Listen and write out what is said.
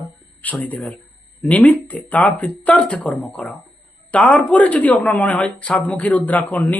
শনিদেবের নিমিত্তে তার প্রীত্যর্থে কর্ম করা। তারপরে যদি আপনার মনে হয় সাতমুখী রুদ্রাক্ষ।